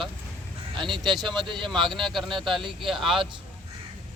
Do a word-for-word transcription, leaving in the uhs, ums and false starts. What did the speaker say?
आणि त्याच्यामध्ये जे मागण्या करण्यात आली की आज.